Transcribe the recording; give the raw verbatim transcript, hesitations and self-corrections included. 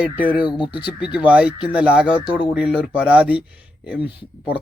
ഒരു മുത്തുച്ചിപ്പിക്ക് വായിക്കുന്ന ലാഘവത്തോടു കൂടിയുള്ള ഒരു പരാതി. പുറത്ത്.